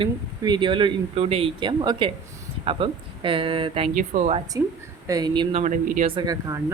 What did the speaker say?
വീഡിയോയിൽ include ചെയ്യിക്കാം. Okay, അപ്പം thank you for watching. ഇനിയും നമ്മുടെ വീഡിയോസൊക്കെ കാണണം.